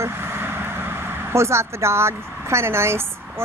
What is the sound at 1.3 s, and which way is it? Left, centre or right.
A woman's voice, right.